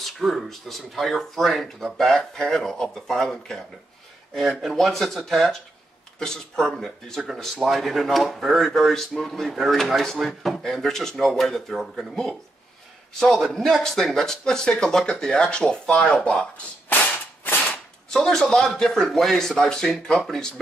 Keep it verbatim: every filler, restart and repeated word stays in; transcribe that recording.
Screws this entire frame to the back panel of the filing cabinet. And, and once it's attached, this is permanent. These are gonna slide in and out very, very smoothly, very nicely, and there's just no way that they're ever gonna move. So the next thing, let's, let's take a look at the actual file box. So there's a lot of different ways that I've seen companies